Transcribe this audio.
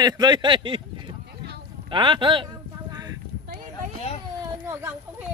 Tí đây. Đó. Tí ngồi gần con heo.